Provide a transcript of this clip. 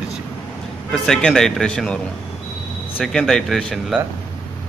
இப்போ second iteration வரும். Second ஐட்ரேஷனில்.